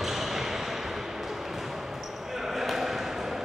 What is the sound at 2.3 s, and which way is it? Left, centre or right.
Basketball bounce, centre.